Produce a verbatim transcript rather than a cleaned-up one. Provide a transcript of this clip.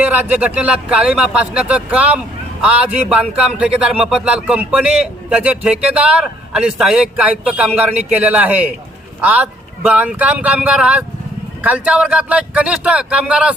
राज्यघटनेला काळीमा फासण्याचं काम आज ही बांधकाम ठेकेदार मफतलाल कंपनी, त्याचे ठेकेदार आणि सहाय्यक आयुक्त कामगारांनी केलेलं आहे. आज बांधकाम कामगार हा खालच्या वर्गातला एक कनिष्ठ कामगार.